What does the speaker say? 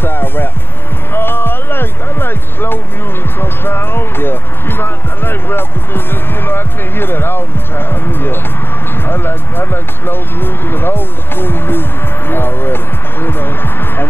Side rap? I like slow music sometimes. Yeah. You know, I like rap, but then, you know, I can't hear that all the time. Yeah. I like slow music and old school music. Already. You know. And